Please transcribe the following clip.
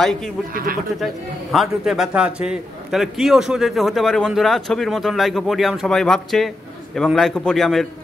ভাই কি কিছু বলতে চাই? হাঁটুতে ব্যথা আছে, তাহলে কি ওষুধ এতে হতে পারে বন্ধুরা? ছবির মতন লাইকোপোডিয়াম সবাই ভাবছে, এবং লাইকোপোডিয়ামের।